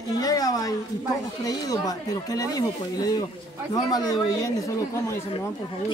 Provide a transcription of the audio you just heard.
Y llega, va, y todos creídos, va, pero ¿qué le dijo? Pues, y le digo, Norma, le digo, Jenny, solo coman y se me van, por favor.